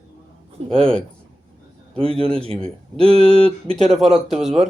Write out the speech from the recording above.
Evet. Duyduğunuz gibi. Dıt, bir telefon hattımız var.